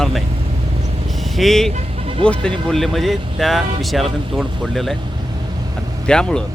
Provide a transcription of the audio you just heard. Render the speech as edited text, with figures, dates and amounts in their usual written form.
नाही. ही गोष्ट त्यांनी बोलले म्हणजे त्या विषयाला त्यांनी तोंड फोडलेलं आहे आणि त्यामुळं.